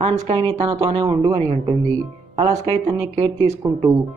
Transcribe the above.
And స్కైని తనతోనే ఉండు అని అంటుంది. అలా స్కై తన్ని కేర్ తీసుకుంటూ.